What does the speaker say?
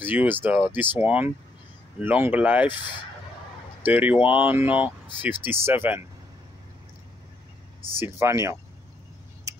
Used this one, long life 3157 Sylvania.